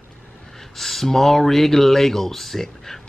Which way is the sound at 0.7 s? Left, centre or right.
Centre.